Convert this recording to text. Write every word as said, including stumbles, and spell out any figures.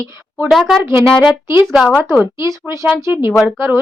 पुढाकार घेणाऱ्या तीस गावातून तीस पुरुषांची निवड करून.